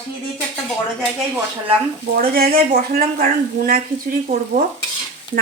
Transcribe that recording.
বসিয়ে দিয়েছি, একটা বড় জায়গায় বসালাম। বড় জায়গায় বসালাম কারণ ভুনা খিচুড়ি করব।